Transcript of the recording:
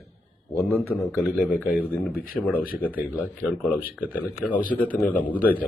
ಒಂದಂತೂ ನಾವು ಕಲೀಲೇಬೇಕಾಗಿರೋದು, ಇನ್ನು ಭಿಕ್ಷೆ ಮಾಡೋ ಅವಶ್ಯಕತೆ ಇಲ್ಲ, ಕೇಳ್ಕೊಳ್ಳೋ ಅವಶ್ಯಕತೆ ಇಲ್ಲ, ಕೇಳೋ ಅವಶ್ಯಕತೆನೂ ಇಲ್ಲ, ಮುಗ್ದೋಯ್ತು.